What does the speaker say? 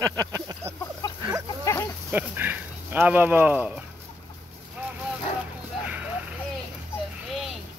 Ah, vovó. Vovó procurando vocês também.